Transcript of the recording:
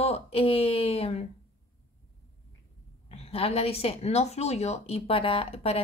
Habla, dice, no fluyo y para